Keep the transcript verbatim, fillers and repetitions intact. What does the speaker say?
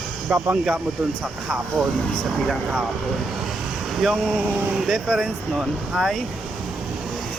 Babangga mo dun sa kahapon, sa bilang kahapon. Yung difference nun ay.